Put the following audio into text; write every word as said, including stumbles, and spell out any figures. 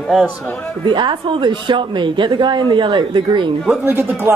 Asshole. The asshole that shot me. Get the guy in the yellow, the green. Let me get the glass.